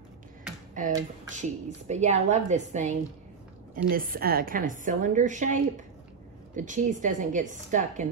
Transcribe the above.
Of cheese. But yeah, I love this thing in this kind of cylinder shape. The cheese doesn't get stuck in